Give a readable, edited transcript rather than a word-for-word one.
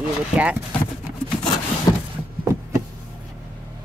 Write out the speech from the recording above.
You would get.